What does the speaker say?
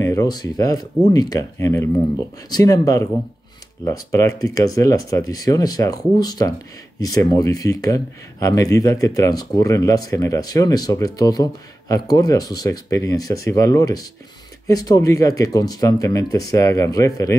Generosidad única en el mundo. Sin embargo, las prácticas de las tradiciones se ajustan y se modifican a medida que transcurren las generaciones, sobre todo acorde a sus experiencias y valores. Esto obliga a que constantemente se hagan referencias.